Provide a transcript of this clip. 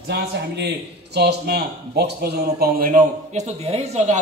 जहाँ चाहिँ हामीले चर्चमा बक्स बजाउन पाउँदैनौँ, यस्तो धेरै जग्गा।